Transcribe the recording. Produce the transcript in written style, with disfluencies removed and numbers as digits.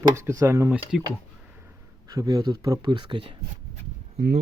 Купив спеціальну мастику, щоб його тут пропирскати. Ну,